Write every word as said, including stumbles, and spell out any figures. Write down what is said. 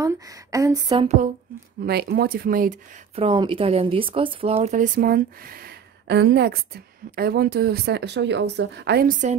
And sample motif made from Italian viscose, flower talisman. And next, I want to show you also, I am sending.